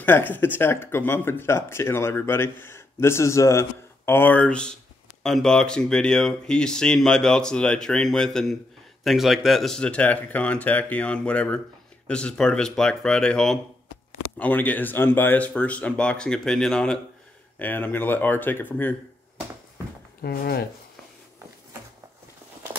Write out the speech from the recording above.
Back to the Tactical Muffin Top channel, everybody. This is R's unboxing video. He's seen my belts that I train with and things like that. This is a Tacticon, Tachyon, whatever. This is part of his Black Friday haul. I want to get his unbiased first unboxing opinion on it, and I'm going to let R take it from here. All right.